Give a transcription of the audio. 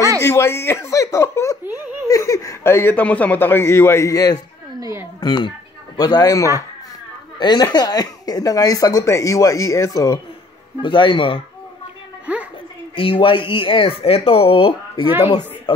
Yung EYES ito. Ay, kita mo sa mata ko yung EYES. Ano yan? Basahin mo. Eh na nga yung sagot eh. EYES oh. Basahin mo. Ha? EYES. Eto oh. Ikita mo.